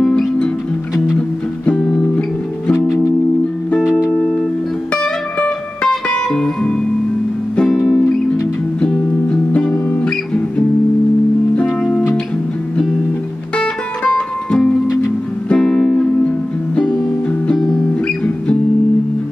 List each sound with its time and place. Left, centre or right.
0.0 s music: centre
4.1 s music: centre
4.9 s music: left
8.8 s music: left
13.6 s music: centre
18.0 s music: left